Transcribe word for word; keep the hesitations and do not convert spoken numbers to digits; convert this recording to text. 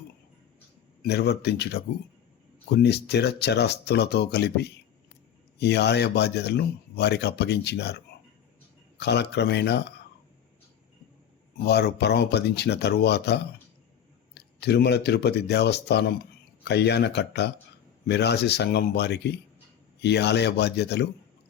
నిర్వర్తించుటకు కొన్ని స్థిర చరాస్తులతో కలిపి ఈ ఆలయ బాధ్యతలను వారికి అప్పగించినారు. కాలక్రమేణా వారు పరమపదించిన తరువాత తిరుమల తిరుపతి దేవస్థానం కళ్యాణకట్ట మిరాసి సంఘం వారికి ఈ ఆలయ బాధ్యతలు.